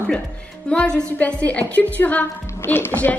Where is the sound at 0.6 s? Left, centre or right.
Centre.